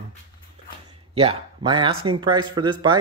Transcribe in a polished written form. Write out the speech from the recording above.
Yeah, my asking price for this bike